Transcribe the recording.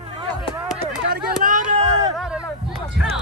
You gotta get louder!